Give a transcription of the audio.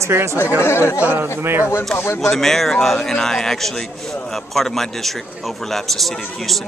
Experience with the mayor? Well, the mayor and I actually, part of my district overlaps the city of Houston.